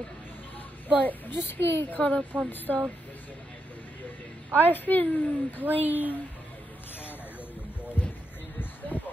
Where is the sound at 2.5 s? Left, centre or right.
Left.